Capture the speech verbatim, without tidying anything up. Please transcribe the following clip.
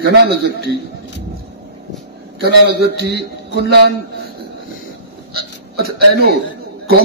کنا نظر ٹی کنا نظر ٹی کلان اینو۔